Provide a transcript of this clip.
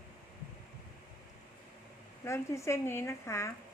เริ่มที่เส้นนี้นะคะ